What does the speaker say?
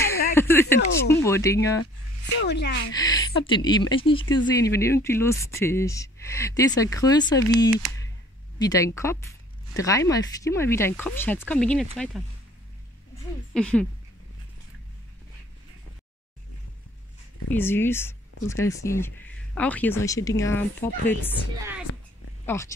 Das sind Jumbo-Dinger. So lang. Ich hab den eben echt nicht gesehen. Ich finde den irgendwie lustig. Der ist ja größer wie dein Kopf. Dreimal, viermal wie dein Kopf, Schatz. Komm, wir gehen jetzt weiter. Wie süß. Das kann ich auch hier solche Dinger haben. Poppets. Ach,